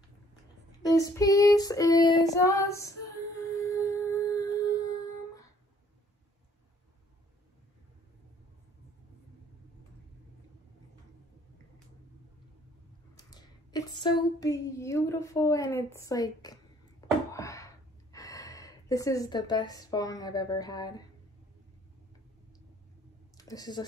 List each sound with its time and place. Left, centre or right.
0.8 s female singing: centre
3.5 s music: centre
13.1 s speech: centre
17.3 s a sound: centre
18.1 s speech: centre
23.3 s a sound: centre